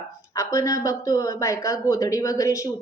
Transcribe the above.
आपण बघतो बायका गोधडी वगैरे शिवतात.